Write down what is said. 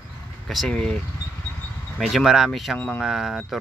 Kasi medyo marami siyang mga